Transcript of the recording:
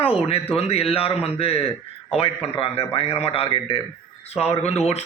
நேற்று வந்து எல்லாரும் வந்து அவாய்ட் பண்ணுறாங்க, பயங்கரமாக டார்கெட்டு. ஸோ அவருக்கு வந்து ஓட்ஸ்.